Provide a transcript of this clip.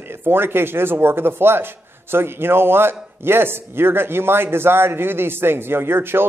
Fornication is a work of the flesh. So you know what? Yes, you might desire to do these things. You know, your children.